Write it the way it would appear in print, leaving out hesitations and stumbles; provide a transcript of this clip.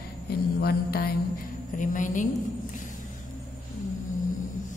In one time remaining.